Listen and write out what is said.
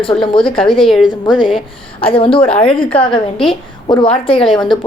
சொல்லும்போது, கவிதை எழுதும்போது அது வந்து ஒரு அழகுக்காக வேண்டி ஒரு வார்த்தைகளை வந்து.